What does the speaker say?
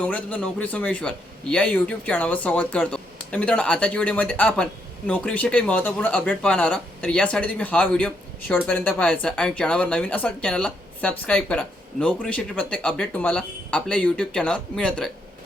डोंगरे तुमचं नोकरी सोमेश्वर या यूट्यूब चॅनलवर स्वागत करतो. तर मित्रांनो, आताच्या व्हिडिओमध्ये आपण नोकरीविषयी काही महत्त्वपूर्ण अपडेट पाहणार आहोत. तर यासाठी तुम्ही हा व्हिडिओ शेवटपर्यंत पाहायचा आणि चॅनलवर नवीन असाल, चॅनलला सबस्क्राईब करा. नोकरीविषयी प्रत्येक अपडेट तुम्हाला आपल्या यूट्यूब चॅनलवर मिळत राहील.